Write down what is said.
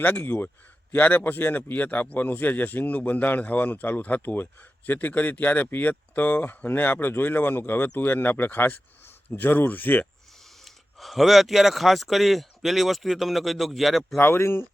લાગી ગયું હોય ત્યારે પછી એને પિયત આપવાનું છે, જે સિંગનું બંધારણ થવાનું ચાલુ થતું હોય, જેથી કરી ત્યારે પિયતને આપણે જોઈ લેવાનું કે હવે તુવેરને આપણે ખાસ જરૂર છે. હવે અત્યારે ખાસ કરી પેલી વસ્તુ એ તમને કહી દઉં કે જ્યારે ફ્લાવરિંગ